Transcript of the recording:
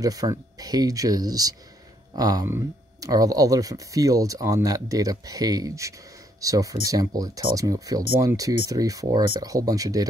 Different pages, or all the different fields on that data page. So for example, it tells me what field 1, 2, 3, 4. I've got a whole bunch of data.